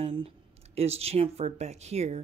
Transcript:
Is chamfered back here.